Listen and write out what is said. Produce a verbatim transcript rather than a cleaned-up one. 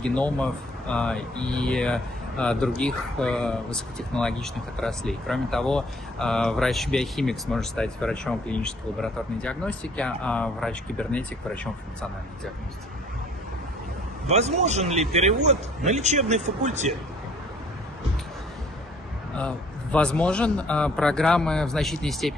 Геномов и других высокотехнологичных отраслей. Кроме того, врач-биохимик сможет стать врачом клинической лабораторной диагностики, а врач-кибернетик – врачом функциональной диагностики. Возможен ли перевод на лечебный факультет? Возможен. Программы в значительной степени